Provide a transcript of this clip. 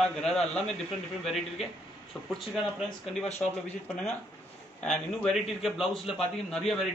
கராரா எல்லாமே different different variety இருக்கு. So பிடிச்சிருக்கான friends கண்டிப்பாக ஷாப்பில் விசிட் பண்ணுங்க. அண்ட் இன்னும் வெரைட்டி இருக்கு. ப்ளவுஸில் பார்த்தீங்கன்னா நிறைய வெரைட்டி.